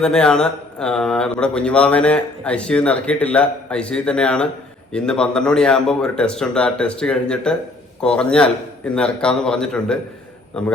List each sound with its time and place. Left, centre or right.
0.0 s speech: centre